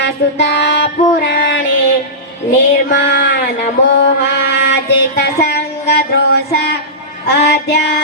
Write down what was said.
સુતા પુરાણે નિર્માન મોહા જેત સંગ દ્રોષ. અધ્યા.